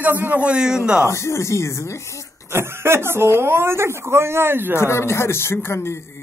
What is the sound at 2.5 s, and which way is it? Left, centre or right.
Speech, right.